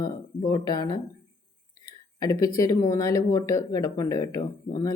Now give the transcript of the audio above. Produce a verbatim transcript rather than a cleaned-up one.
ബോട്ടാണ്. അടുപ്പിച്ചൊരു മൂന്നാല് ബോട്ട് കിടപ്പുണ്ട് കേട്ടോ. മൂന്നാല്.